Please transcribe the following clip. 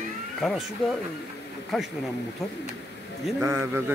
Karasu'da kaç dönem muhtar? Yeni mi? Daha evvelden.